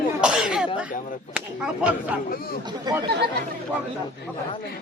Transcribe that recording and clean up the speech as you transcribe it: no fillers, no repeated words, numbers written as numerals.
போதும் சார், போதும் சார், போதும் சார்.